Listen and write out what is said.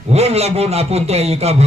ओढ लागून आपण त्या एका.